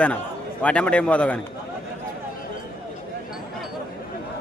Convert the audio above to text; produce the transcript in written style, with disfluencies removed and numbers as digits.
వాటెమ్మటి ఏం పోతావు కానీ.